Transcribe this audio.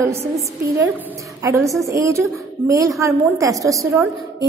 Adolescence period, adolescence age, male hormone testosterone.